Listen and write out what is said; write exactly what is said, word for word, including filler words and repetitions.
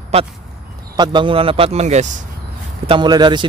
Empat, empat bangunan apartemen guys. Kita mulai dari sini.